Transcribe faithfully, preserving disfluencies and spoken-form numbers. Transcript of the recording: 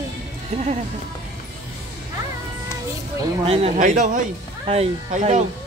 Hi na, Hi daw, hi. Hi. Hi daw.